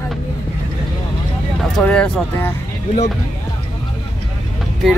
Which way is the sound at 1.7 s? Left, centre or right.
Centre.